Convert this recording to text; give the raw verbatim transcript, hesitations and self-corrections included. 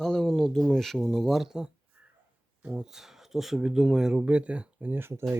Але воно, думаю, що воно варто. От, хто собі думає робити, звісно, так.